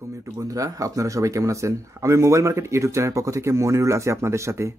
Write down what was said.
YouTube বন্ধুরা, আপনারা সবাই কেমন আছেন? আমি মোবাইল মার্কেট ইউটিউব চ্যানেলের পক্ষ থেকে মনিরুল আছি আপনাদের সাথে।